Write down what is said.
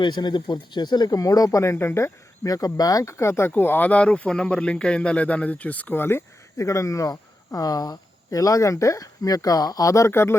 అనేది పూర్తి చేసి, ఇక మూడో పని ఏంటంటే మీ యొక్క బ్యాంక్ ఖాతాకు ఆధారు, phone number link అయిందా లేదా అనేది చూసుకోవాలి. ఇక్కడ నేను ఎలాగంటే మీ యొక్క ఆధార్ కార్డులో.